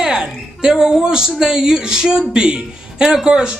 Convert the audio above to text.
They were worse than they should be. And of course,